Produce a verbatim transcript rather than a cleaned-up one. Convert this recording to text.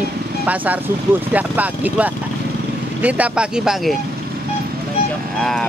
Pasar subuh setiap pagi, Pak. Ini tiap pagi, Pak, nggih. Nah,